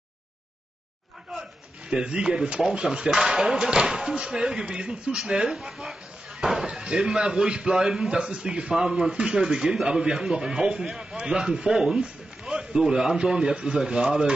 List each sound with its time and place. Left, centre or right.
2.0 s a man's voice: right
5.5 s a sound: centre
6.6 s slam: centre
7.1 s a man's voice: centre
7.7 s a man's voice: centre